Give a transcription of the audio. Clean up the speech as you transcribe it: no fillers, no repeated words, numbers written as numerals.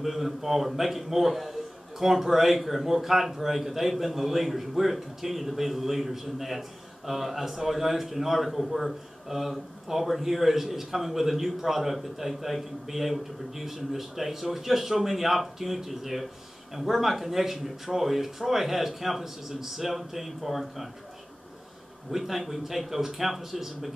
Moving them forward, making more corn per acre and more cotton per acre. They've been the leaders, and we're continue to be the leaders in that. I saw an interesting article where Auburn here is coming with a new product that they can be able to produce in this state. So it's just so many opportunities there. And where my connection to Troy is, Troy has campuses in 17 foreign countries. We think we can take those campuses and begin